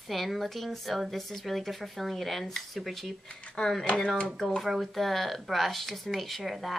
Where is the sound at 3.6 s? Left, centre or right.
Left.